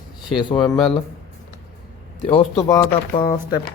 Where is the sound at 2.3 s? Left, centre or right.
Centre.